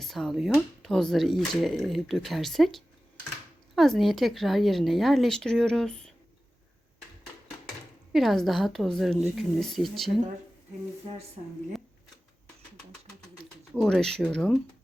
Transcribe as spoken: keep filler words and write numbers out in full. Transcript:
Sağlıyor. Tozları iyice dökersek. Hazneye tekrar yerine yerleştiriyoruz. Biraz daha tozların dökülmesi için temizlersen bile uğraşıyorum.